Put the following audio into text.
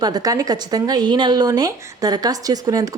పథకాన్ని ఖచ్చితంగా ఈ నెలలోనే దరఖాస్తు చేసుకునేందుకు.